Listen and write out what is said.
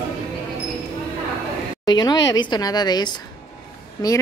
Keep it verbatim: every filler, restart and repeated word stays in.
Yo no había visto nada de eso. Miren.